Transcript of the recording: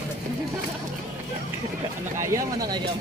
Anak ayam, anak ayam.